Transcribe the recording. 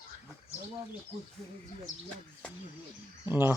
Давав якусь перевір, я не годен. Ну.